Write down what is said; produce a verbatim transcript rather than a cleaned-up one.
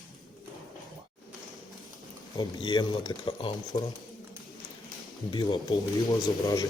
Об'ємна така амфора. Біла полгріва, зображення.